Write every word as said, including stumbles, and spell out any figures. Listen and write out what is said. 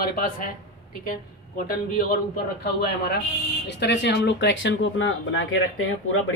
हमारे पास है, ठीक है। कॉटन भी और ऊपर रखा हुआ है हमारा। इस तरह से हम लोग कलेक्शन को अपना बना के रखते हैं पूरा।